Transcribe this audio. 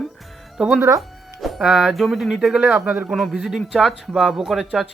তো বন্ধুরা, জমিটি নিতে গেলে আপনাদের কোনো ভিজিটিং চার্জ বা ব্রোকারের চার্জ।